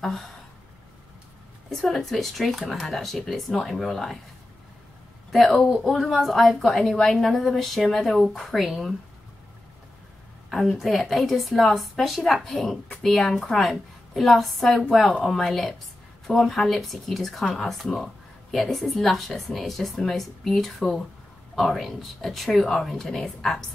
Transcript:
Oh, this one looks a bit streaky on my hand actually, but it's not in real life. They're all the ones I've got anyway, none of them are shimmer, they're all cream. And yeah, they just last, especially that pink, the chrome, they last so well on my lips. For £1 lipstick, you just can't ask more. Yeah, this is luscious and it is just the most beautiful orange, a true orange, and it is absolutely